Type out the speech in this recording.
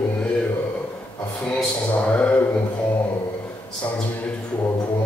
On est à fond, sans arrêt, où on prend 5-10 minutes pour